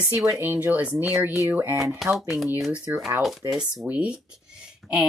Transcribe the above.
See what angel is near you and helping you throughout this week.